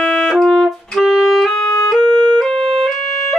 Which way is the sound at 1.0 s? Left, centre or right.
Centre.